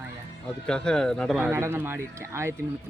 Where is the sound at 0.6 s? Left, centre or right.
Centre.